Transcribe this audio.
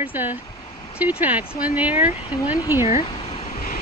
There's two tracks, one there and one here.